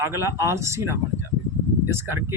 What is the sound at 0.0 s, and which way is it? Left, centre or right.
Speech, right.